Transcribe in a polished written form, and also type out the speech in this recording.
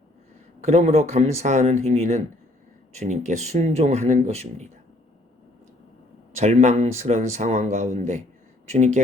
그러므로 감사하는 행위는 주님께 순종하는 것입니다. 절망스러운 상황 가운데 주님께